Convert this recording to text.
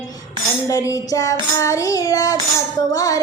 पंढरीच्या वारीला जातो.